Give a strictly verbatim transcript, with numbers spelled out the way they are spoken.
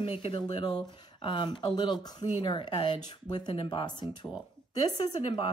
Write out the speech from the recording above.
Make it a little, um, a little cleaner edge with an embossing tool. This is an embossing.